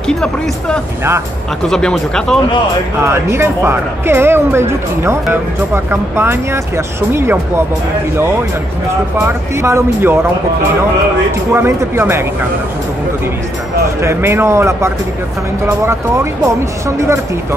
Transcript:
Killa Priest, Là. A cosa abbiamo giocato? A Near and Far, che è un bel giochino, è un gioco a campagna che assomiglia un po' a Above and Below in alcune sue parti, ma lo migliora un pochino, sicuramente più American da un certo punto di vista, cioè meno la parte di piazzamento lavoratori. Boh, mi ci sono divertito.